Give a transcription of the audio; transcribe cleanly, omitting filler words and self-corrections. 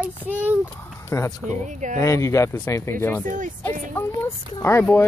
That's cool. And you got the same thing Dylan did. It's almost gone. All right, boys.